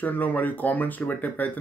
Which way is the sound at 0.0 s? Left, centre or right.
Left.